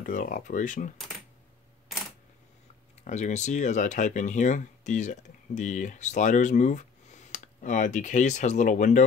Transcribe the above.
Little operation. As you can see, as I type in here, the sliders move. The case has a little window.